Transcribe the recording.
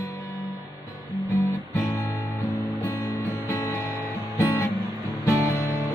(no speech)